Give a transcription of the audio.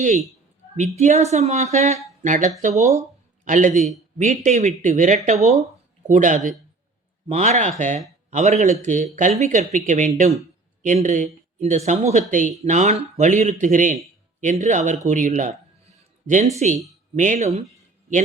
வித்தியாசமாக நடத்தவோ அல்லது வீட்டை விட்டு விரட்டவோ கூடாது. மாறாக அவர்களுக்கு கல்வி கற்பிக்க வேண்டும் என்று இந்த சமூகத்தை நான் வலியுறுத்துகிறேன் என்று அவர் கூறியுள்ளார். ஜென்சி மேலும்.